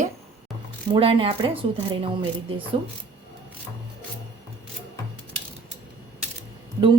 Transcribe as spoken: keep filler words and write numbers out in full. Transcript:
મૂળાને આપણે સુધારીને ઉમેરી દઈશું. ડુંગળી.